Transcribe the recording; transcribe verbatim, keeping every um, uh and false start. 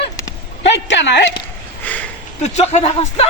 এই কানা, এই তুই চোখে দেখাস না?